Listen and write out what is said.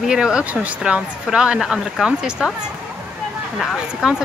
Hier hebben we ook zo'n strand. Vooral aan de andere kant is dat. Aan de achterkant.